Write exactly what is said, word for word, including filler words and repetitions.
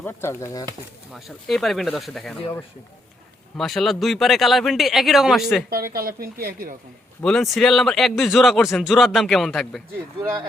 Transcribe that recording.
চার জায়গায় আছে। মাশাআল্লাহ, এই পারে প্রিন্টটা দর্শক দেখেন। জি অবশ্যই। মাশাআল্লাহ, দুই পারে কালার প্রিন্টই একই রকম আসছে। পারে কালার প্রিন্টই একই রকম। বলেন সিরিয়াল নাম্বার এক দুই জোড়া করছেন, জোড়ার দাম কেমন থাকবে? জি, জোড়া।